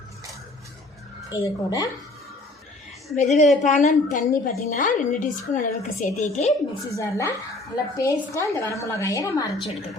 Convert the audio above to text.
இது கூட வெது வெதுப்பான தண்ணி பார்த்திங்கன்னா 2 டீஸ்பூன் அளவுக்கு சேர்த்திட்டு மிக்ஸி ஜாரில் நல்லா பேஸ்ட்டாக இந்த வரமிளகாயை நம்ம அரைச்சி எடுத்துக்குவோம்.